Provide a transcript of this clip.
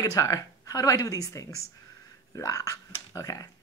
Guitar. How do I do these things? Okay.